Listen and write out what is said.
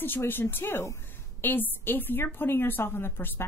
Situation too is if you're putting yourself in the perspective.